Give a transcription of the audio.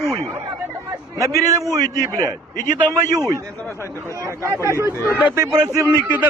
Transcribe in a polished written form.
На передовую иди, блядь. Иди там воюй. Да ты працівник, ты.